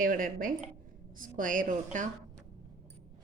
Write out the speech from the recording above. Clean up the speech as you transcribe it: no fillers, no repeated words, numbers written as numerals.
Divided by square root of.